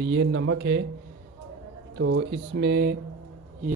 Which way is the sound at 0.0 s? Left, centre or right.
Right.